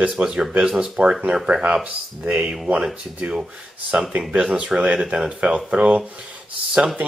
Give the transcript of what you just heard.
This was your business partner, perhaps they wanted to do something business related and it fell through. Something